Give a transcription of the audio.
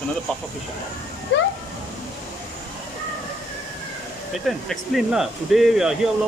Another puffer fish. Peyton, explain lah. Today we are here.